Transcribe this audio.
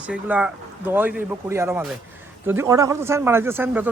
এগুলা দেওয়া হইব কুরিয়ারের মাঝে। যদি অর্ডার করতে চান, বানাইতে চান।